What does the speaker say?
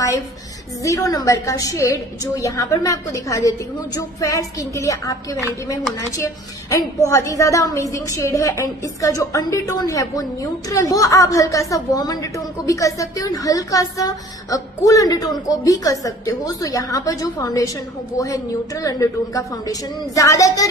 50 number का shade, जो यहाँ पर मैं आपको दिखा देती हूँ, जो फेयर स्किन के लिए आपके वैनिटी में होना चाहिए एंड बहुत ही ज्यादा अमेजिंग शेड है। एंड इसका जो अंडरटोन है वो न्यूट्रल, वो आप हल्का सा वार्म अंडरटोन को भी कर सकते हो एंड हल्का सा कूल अंडरटोन को भी कर सकते हो। सो यहाँ पर जो फाउंडेशन हो वो है न्यूट्रल अंडरटोन का फाउंडेशन। ज्यादातर।